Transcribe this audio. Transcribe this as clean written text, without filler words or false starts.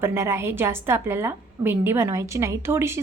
वापरणार आहे. जास्त आपल्याला भेंडी बनवायची नाही, थोडीशी.